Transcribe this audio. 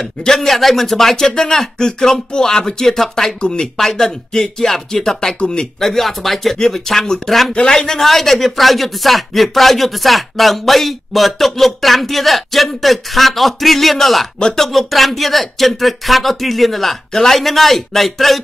អញ្ចឹងអ្នកដែលមិនសប្បាយចិត្តហ្នឹងណាគឺក្រុមពួកអប្រជាធិបតេយ្យគុំនេះ Biden ជាអប្រជាធិបតេយ្យគុំនេះដែលវាអត់សប្បាយចិត្តវាប្រឆាំងមួយត្រាំកន្លែងហ្នឹងហើយដែលវាប្រើយុទ្ធសាស្ត្រដើម្បីបើទុកលោកត្រាំទៀតចិនទៅខាតអស់ trillion ដុល្លារបើទុកលោកត្រាំទៀតចិនត្រូវខាតអស់ trillion ដុល្លារកន្លែងហ្នឹងហើយដែលត្រូវ។